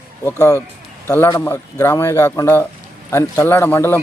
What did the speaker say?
ఒక తల్లాడ గ్రామమే కాకుండా తల్లాడ మండలం.